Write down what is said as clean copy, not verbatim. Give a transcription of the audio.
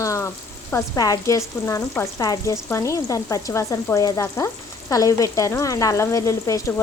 పసుపు యాడ్ చేసుకున్నాను. పసుపు యాడ్ చేసుకొని దాని పచ్చివాసన పోయేదాకా కలిపి పెట్టాను. అండ్ అల్లం వెల్లుల్లి పేస్ట్.